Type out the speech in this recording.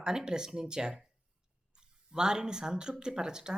అని ప్రశ్నించారు. వారిని సంతృప్తి.